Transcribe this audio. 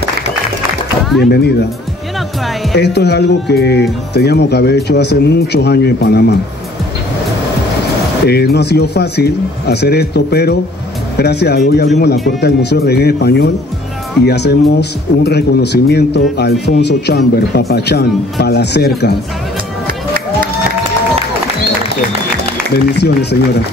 Bienvenida. Esto es algo que teníamos que haber hecho hace muchos años en Panamá. No ha sido fácil hacer esto, pero gracias a Dios ya abrimos la puerta del Museo Reggae en Español y hacemos un reconocimiento a Alfonso Chamber, Papachán, Palacerca. Bendiciones, señora.